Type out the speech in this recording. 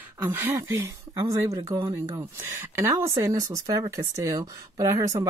I'm happy I was able to go on and go. And I was saying this was Faber-Castell, but I heard somebody